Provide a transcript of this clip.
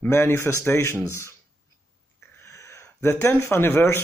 Manifestations. The 10th anniversary.